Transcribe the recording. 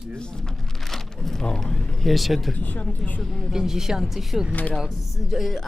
O, jeszcze 57 rok.